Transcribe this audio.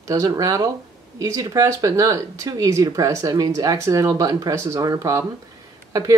Doesn't rattle. Easy to press, but not too easy to press. That means accidental button presses aren't a problem. Up here